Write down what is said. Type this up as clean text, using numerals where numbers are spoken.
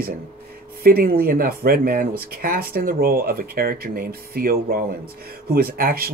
Fittingly enough, Redman was cast in the role of a character named Theo Rollins, who is actually